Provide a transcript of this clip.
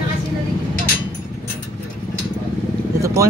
Ito po.